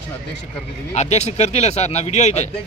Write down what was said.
ಅಧ್ಯಕ್ಷ ಕರೆದಿದ್ದೀವಿ. ಅಧ್ಯಕ್ಷ ಕರ್ದಿಲ್ಲ ಸರ್, ನಾ ವಿಡಿಯೋ ಇದೆ. ಅಧ್ಯಕ್ಷ.